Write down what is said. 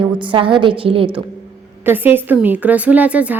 उत्साह देखील येतो. तसेच तुम्ही क्रसुलाचं झाड.